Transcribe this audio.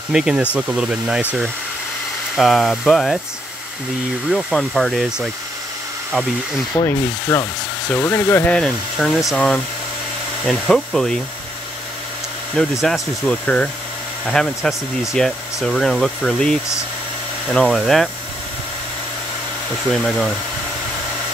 Making this look a little bit nicer. But the real fun part is, like, I'll be employing these drums. So we're gonna go ahead and turn this on, and hopefully no disasters will occur. I haven't tested these yet, so we're gonna look for leaks and all of that. Which way am I going?